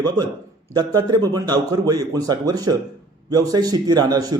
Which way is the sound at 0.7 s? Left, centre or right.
Centre.